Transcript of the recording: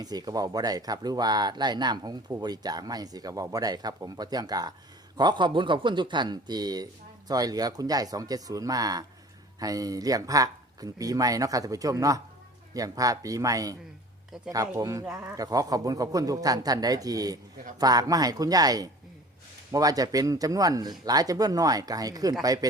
สีก็เว้าบ่ได้ครับ หรือว่าไล่น้ำของผู้บริจาคมาจังสีก็เว้าบ่ได้ครับผมพอเที่ยงกาขอขอบบุญขอบคุณทุกท่านที่ซอยเหลือคุณยาย270มา ให้เลี้ยงพระขึ้นปีใหม่เนาะครับท่านผู้ชมเนาะเลี้ยงพระปีใหม่ ก็จะ ครับผม ได้อีกละ ก็ขอขอบบุญขอบคุณทุกท่านท่านใดที่ฝากมาให้คุณยาย บ่ว่าจะเป็นจำนวนหลายจำนวนน้อยก็ให้ขึ้นไปเป็น